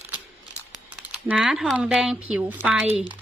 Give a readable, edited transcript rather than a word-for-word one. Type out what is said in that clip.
นะทองแดงผิวไฟ